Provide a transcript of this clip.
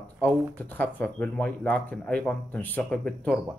أو تتخفف بالمي، لكن أيضا تنسقي بالتربة.